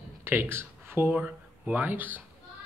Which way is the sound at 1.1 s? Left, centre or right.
Right.